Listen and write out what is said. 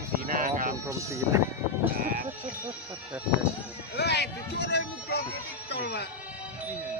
สีหน้าครับ อ๋อ เป็นพรหมสีนะ ครับ เอ้ย ไปช่วยด้วยมุกกลองที่จอมานี่ไง